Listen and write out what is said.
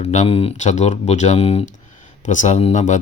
சதுர்புஜம் பிரசன்னவ.